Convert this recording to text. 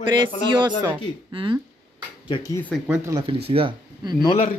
Precioso. Que aquí se encuentra la felicidad, no la riqueza.